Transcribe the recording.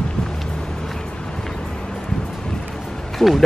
Oh,